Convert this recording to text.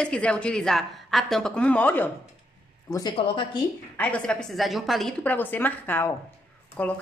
Quiser utilizar a tampa como molde, ó, você coloca aqui, aí você vai precisar de um palito pra você marcar, ó. Coloca.